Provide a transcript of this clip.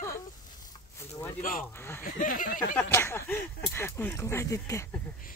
Ui, kuv tiag tiag.